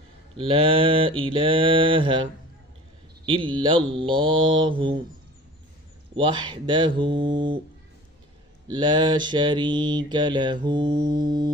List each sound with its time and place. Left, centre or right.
0.4 s mantra: right
3.3 s mantra: centre
6.1 s mantra: centre
8.6 s mantra: centre